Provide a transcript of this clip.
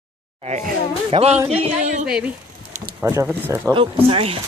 All right. Come on. Thank you, baby. Watch out for the stairs. Oh, sorry.